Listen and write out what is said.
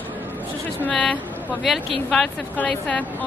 Przyszłyśmy po wielkiej walce w kolejce o